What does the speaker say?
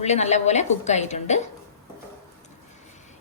ഉള്ളി നല്ലപോലെ കുക്കായിട്ടുണ്ട്.